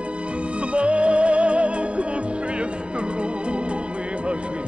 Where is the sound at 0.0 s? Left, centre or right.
Right.